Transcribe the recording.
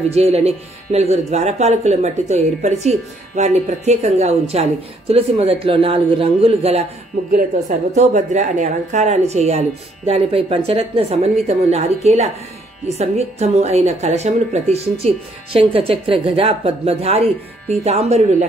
విజయులని నలుగురు ద్వారపాలకుల మట్టితో ఏర్పరిచి వారిని ప్రత్యేకంగా ఉంచాలి. తులసి మొదట్లో 4 రంగులు గల ముగ్గులతో సర్వతోభద్ర అనే అలంకారాన్ని చేయాలి. దానిపై పంచరత్న సమన్వితము నారికేల సంయుక్తము అయిన కలశమును ప్రతిష్ఠించి శంఖచక్ర గదా పద్మధారి పీతాంబరుడు.